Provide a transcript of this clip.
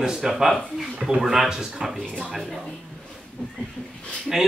This stuff up, but we're not just copying it either. And you